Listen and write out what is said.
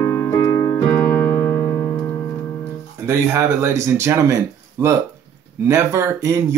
And there you have it, ladies and gentlemen. Look, never in